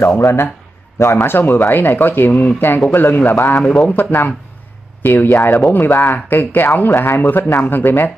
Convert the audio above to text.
Độn lên đó. Rồi mã số 17 này có chiều ngang của cái lưng là 34,5, chiều dài là 43, cái ống là 20,5 cm.